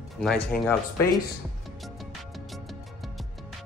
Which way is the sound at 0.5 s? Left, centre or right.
Centre.